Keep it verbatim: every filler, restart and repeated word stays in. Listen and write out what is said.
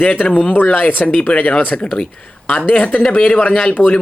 ഇദ്ദേഹത്തിന് മുമ്പുള്ള S N D പിയുടെ ജനറൽ സെക്രട്ടറി, അദ്ദേഹത്തിന്റെ പേര് പറഞ്ഞാൽ പോലും.